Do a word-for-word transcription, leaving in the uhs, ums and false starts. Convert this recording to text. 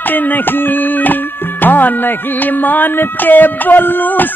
नहीं, हाँ नहीं मानते बोलूं।